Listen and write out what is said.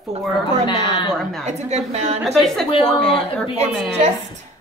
For a man. For a man. It's a good man. I thought you said for man or for man. It's just.